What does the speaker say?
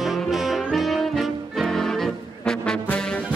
(no speech)